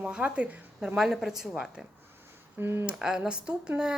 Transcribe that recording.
Допомагати нормально працювати. Наступне.